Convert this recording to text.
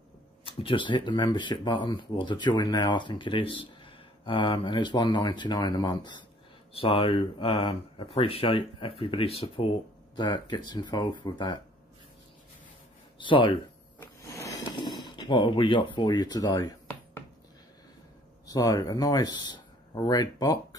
Just hit the membership button, or the join now, I think it is, and it's $1.99 a month. So appreciate everybody's support that gets involved with that. So, what have we got for you today? So, a nice red box.